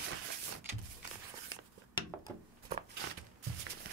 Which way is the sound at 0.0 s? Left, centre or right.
Right.